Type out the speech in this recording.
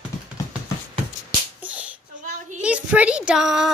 He's pretty dumb.